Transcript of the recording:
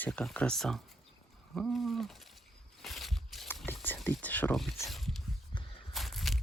Яка краса. Дивіться, дивіться, що робиться.